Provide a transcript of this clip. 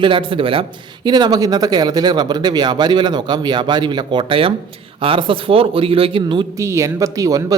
ലാറ്റക്സിന്റെ വില. ഇനി നമുക്ക് ഇന്നത്തെ കേരളത്തിലെ റബ്ബറിന്റെ വ്യാപാരി വില നോക്കാം. വ്യാപാരി വില കോട്ടയം RSS 4 ഒരു കിലോയ്ക്ക് 189.